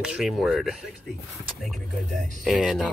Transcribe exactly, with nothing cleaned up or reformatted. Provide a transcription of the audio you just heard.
Extreme word. Make it a good day. And uh,